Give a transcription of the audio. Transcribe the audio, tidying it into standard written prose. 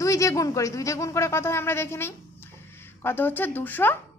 2 দিয়ে গুণ করি, 2 দিয়ে গুণ করে কত হয় আমরা দেখে নিই, কত হচ্ছে 200।